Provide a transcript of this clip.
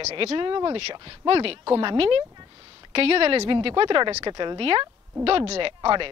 Seguits. No, no vol dir això. Vol dir, com a mínim, que jo de les 24 hores que té el dia, 12 hores.